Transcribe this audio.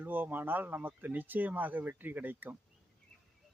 செல்வோமானால் நமக்கு நிச்சயமாக வெற்றி கிடைக்கும்.